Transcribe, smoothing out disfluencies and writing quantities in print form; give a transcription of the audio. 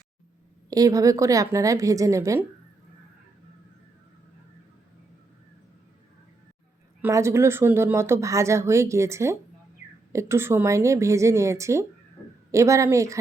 এইভাবে করে আপনারা ভেজে নেবেন। মাছগুলো সুন্দর মতো ভাজা হয়ে গিয়েছে, একটু সময় নিয়ে ভেজে নিয়েছি। এবার আমি এখানে